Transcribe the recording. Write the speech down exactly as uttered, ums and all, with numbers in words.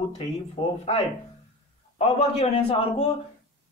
three four five. अब के भनेको छ अर्को?